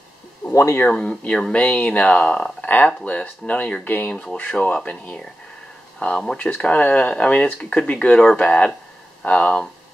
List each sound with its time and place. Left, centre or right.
0.5 s speech: left
0.8 s speech: left
4.1 s speech: centre
6.0 s speech: left